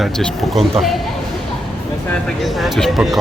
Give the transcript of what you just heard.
Gdzieś po kątach. Gdzieś po